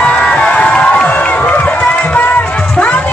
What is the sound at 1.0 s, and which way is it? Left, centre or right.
Run, left.